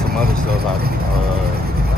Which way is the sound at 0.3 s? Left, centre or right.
Right.